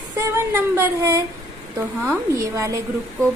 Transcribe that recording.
7 number है। तो हम ये वाले ग्रुप को।